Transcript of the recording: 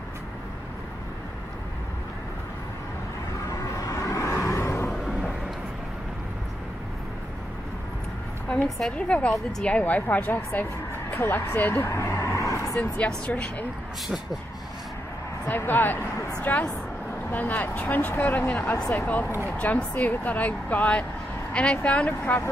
I'm excited about all the DIY projects I've collected since yesterday. So I've got this dress, then that trench coat I'm going to upcycle from the jumpsuit that I got, and I found a proper